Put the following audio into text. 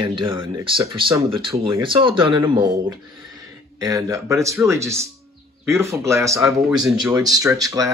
Done, except for some of the tooling. It's all done in a mold, and but it's really just beautiful glass. I've always enjoyed stretch glass.